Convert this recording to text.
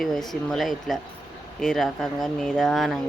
సిమ్ములో ఇట్లా ఈ రకంగా నిదానంగా.